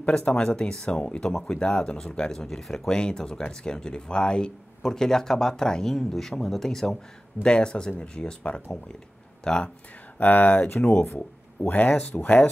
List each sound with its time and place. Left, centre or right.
0.1 s speech: centre
0.8 s speech: left
2.4 s speech: centre
7.4 s speech: centre
10.1 s speech: left
11.7 s speech: left